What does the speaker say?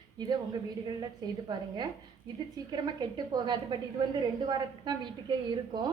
இதை உங்கள் வீடுகளில் செய்து பாருங்கள். இது சீக்கிரமாக கெட்டு போகாது. பட் இது வந்து 2 வாரத்துக்கு தான் வீட்டுக்கே இருக்கும்.